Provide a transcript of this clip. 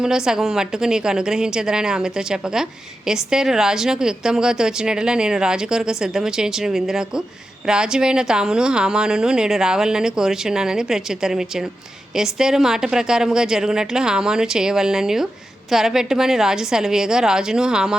సగము మట్టుకు నీకు అనుగ్రహించెదనని ఆమెతో చెప్పగా, ఎస్తేరు రాజునకు యుక్తముగా తోచిన యెడల నేను రాజు కొరకు సిద్ధము చేయించిన విందునకు రాజువైన తామును హామానును నేడు రావలెనని కోరుచున్నానని ప్రత్యుత్తరమిచ్చెను. ఎస్తేరు మాట ప్రకారముగా జరుగునట్లు హామాను చేయవలెననియు త్వరపెట్టుమని రాజు సెలవీయగా, రాజును హామాను.